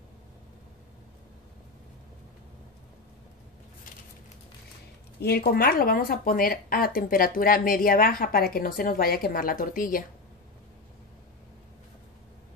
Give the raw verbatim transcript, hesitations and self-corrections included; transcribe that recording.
Y el comal lo vamos a poner a temperatura media baja para que no se nos vaya a quemar la tortilla.